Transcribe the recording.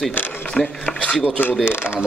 いところですね。七五調で。